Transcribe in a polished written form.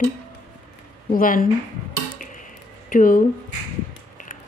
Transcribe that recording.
1 2.